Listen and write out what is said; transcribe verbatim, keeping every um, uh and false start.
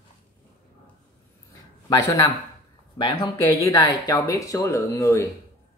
Bài số năm. Bảng thống kê dưới đây cho biết số lượng người.